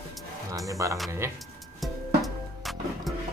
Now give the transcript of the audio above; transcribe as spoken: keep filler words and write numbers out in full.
Nah, ini barangnya ya.